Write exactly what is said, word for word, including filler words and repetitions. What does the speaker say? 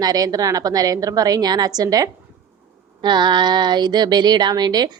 നരേന്ദ്രനാണ്. അപ്പോൾ നരേന്ദ്രൻ പറയും, ഞാൻ അച്ഛന്റെ ഇത് ബലിയിടാൻ വേണ്ടി.